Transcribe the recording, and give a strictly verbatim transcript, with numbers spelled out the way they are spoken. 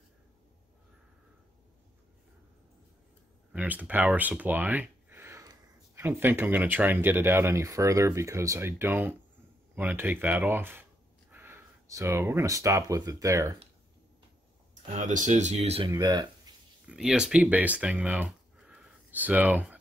There's the power supply. I don't think I'm gonna try and get it out any further because I don't wanna take that off. So we're gonna stop with it there. Uh, this is using that E S P base thing though, so